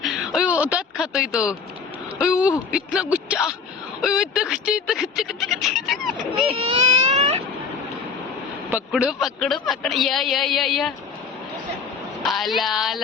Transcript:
अयो, दात खातोय तो. अयो, इतना गुच्चा. अयो, इतना गुच्चा, इतना गुच्चा, गुच्चा, गुच्चा, गुच्चा. पकडू, पकडू, पकड. या या या या. आला आला.